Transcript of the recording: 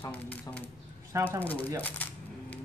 Xong. Sao sang một đổ rượu?